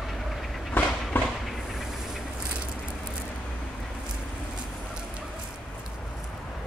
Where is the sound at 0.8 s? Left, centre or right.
Left.